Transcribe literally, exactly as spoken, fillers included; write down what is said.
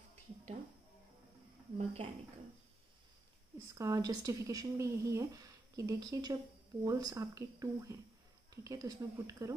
theta mechanical. इसका justification भी यही है कि देखिए जब पोल्स आपके टू हैं, ठीक है, तो इसमें पुट करो।